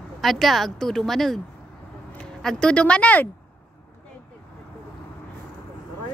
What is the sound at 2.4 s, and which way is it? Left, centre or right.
Speech, centre.